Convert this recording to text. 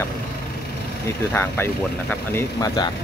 นี่คือทางไปอุบลนะครับ อันนี้มาจาก